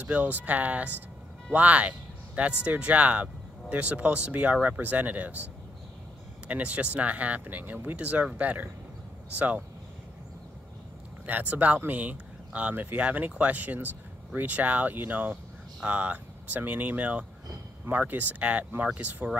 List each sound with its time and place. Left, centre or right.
0.0 s speech: right
11.2 s speech: right